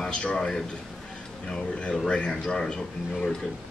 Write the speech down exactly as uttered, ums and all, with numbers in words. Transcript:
Last draw, I had, you know, had a right-hand draw. I was hoping Mueller could.